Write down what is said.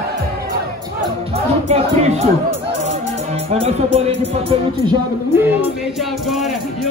No capricho. A nossa bolinha de papel te joga. Realmente agora.